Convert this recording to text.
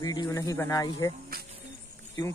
Video नहीं बनाई है, क्यों?